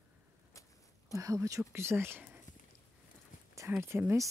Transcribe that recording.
Ay, hava çok güzel. Tertemiz.